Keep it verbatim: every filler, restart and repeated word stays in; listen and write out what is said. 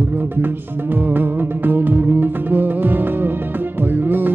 Pişman oluruz bak. Ayrı.